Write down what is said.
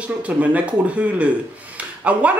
Looked at them and they're called Hulu. And one